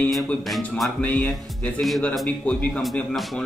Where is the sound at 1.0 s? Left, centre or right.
Centre.